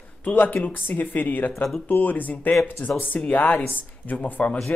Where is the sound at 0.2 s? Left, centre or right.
Left.